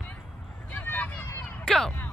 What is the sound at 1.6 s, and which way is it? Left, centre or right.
Speech, centre.